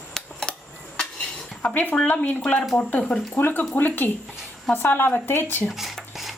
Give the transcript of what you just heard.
அப்படியே ஃபுல்லாக மீனுக்குள்ளார போட்டு ஒரு குலுக்கு குலுக்கி மசாலாவை தேய்ச்சி.